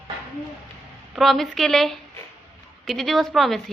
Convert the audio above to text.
Promise केले. किती दिवस प्रॉमिस?